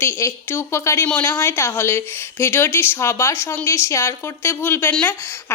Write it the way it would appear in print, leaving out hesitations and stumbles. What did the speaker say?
একটু উপকারী মনে হয় তাহলে ভিডিওটি সবার সঙ্গে শেয়ার করতে ভুলবেন না।